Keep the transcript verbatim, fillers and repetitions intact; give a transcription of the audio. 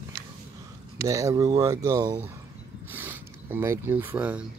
That everywhere I go, I make new friends.